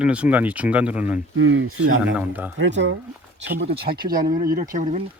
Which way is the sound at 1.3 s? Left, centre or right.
Right.